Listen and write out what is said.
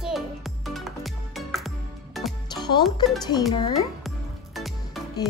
A tall container.